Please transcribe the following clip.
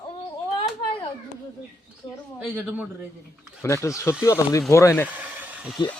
এই যে মোটর, এই যে। মানে একটা সত্যি কথা যদি বড় হয় না কি।